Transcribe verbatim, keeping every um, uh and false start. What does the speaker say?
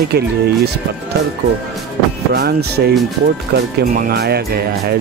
के लिए इस पत्थर को फ्रांस से इंपोर्ट करके मंगाया गया है।